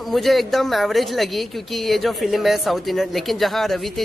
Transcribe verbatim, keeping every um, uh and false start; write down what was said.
मुझे एकदम एवरेज लगी, क्योंकि ये जो फिल्म है साउथ इंडियन, लेकिन जहां रवि।